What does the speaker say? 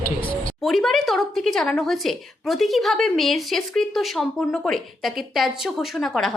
পরিবারের তরফ থেকে জানানো হয়েছে, প্রতীকীভাবে মেয়ের শেষকৃত্য সম্পন্ন করে তাকে ত্যায্য ঘোষণা করা হয়।